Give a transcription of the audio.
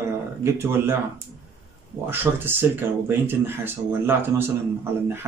جبت ولاعة وقشرت السلكة وبينت النحاسة وولعت مثلا على النحاس.